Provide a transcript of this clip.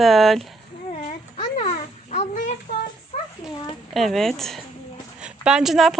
Güzel. Evet. Ana, ablaya sorsak mı ya? Evet. Bence ne yapalım?